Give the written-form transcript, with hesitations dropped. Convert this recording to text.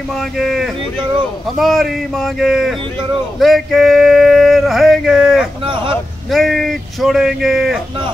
मांगे करो, हमारी मांगे करो, लेके रहेंगे अपना हक, नहीं छोड़ेंगे। अपना।